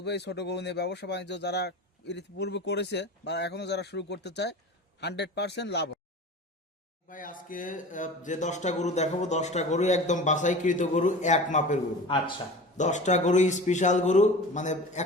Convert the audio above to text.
এই ছোট গরু নিয়ে ব্যবসা বাণিজ্য যারা পূর্বে করেছে বা এখনো যারা শুরু করতে চায় 100% লাভ। ভাই আজকে যে 10টা গরু দেখাবো, 10টা গরু একদম বাছাইকৃত গরু, এক মাপের গরু। আচ্ছা, 10টা গরু স্পেশাল গরু, মানে।